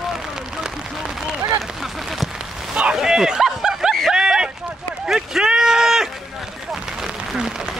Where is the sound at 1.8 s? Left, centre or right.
Centre.